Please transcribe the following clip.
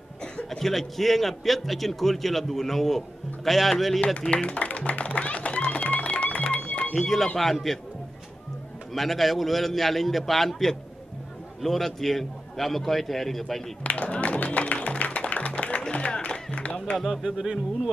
Acï la cieŋ apiɛth, acïn kööl cï la dhuk nɔŋ wook. Ka ya lueel yïn Athiëŋ, yïn cï la paan piɛth. Man ka yeku lueel Nhialic de paan piɛth, lor Athiëŋ, gam kɔc tɛ̈ɛ̈r rin ë Bɛ̈nydït. Gamda lɔ piɛth rin wun.